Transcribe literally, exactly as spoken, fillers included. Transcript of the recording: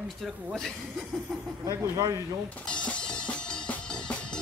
Mistura com o outro. Pega o Jorge John.